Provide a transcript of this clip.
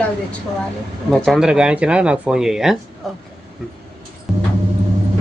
తెచ్చుకోవాలి. నువ్వు తొందరగా కానిచ్చినా నాకు ఫోన్ చేయ. ఓకే.